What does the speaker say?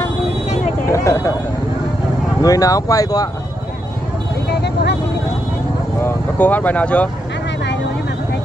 Người nào quay cô ạ? Các cô hát bài nào chưa? Hát hai bài rồi nhưng mà.